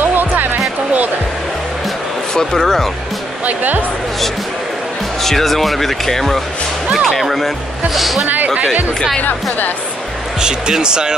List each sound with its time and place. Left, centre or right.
0.0 s music: right
2.3 s speech: centre
3.4 s speech: right
5.2 s speech: centre
10.4 s speech: centre